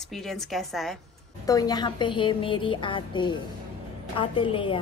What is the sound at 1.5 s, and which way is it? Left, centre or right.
A woman's voice, centre.